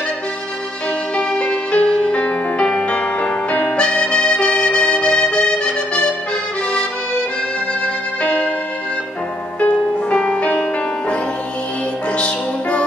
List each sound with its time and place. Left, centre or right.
1.1 s music: left
8.2 s music: left
9.6 s music: left